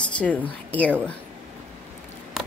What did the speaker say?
Too era.